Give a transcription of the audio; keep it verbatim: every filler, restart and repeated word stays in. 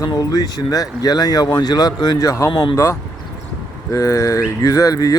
Olduğu için de gelen yabancılar önce hamamda e, güzel bir